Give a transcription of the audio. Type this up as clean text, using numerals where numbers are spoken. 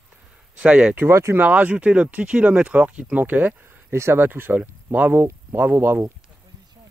Ça y est, tu vois, tu m'as rajouté le petit kilomètre heure qui te manquait et ça va tout seul. Bravo, bravo, bravo.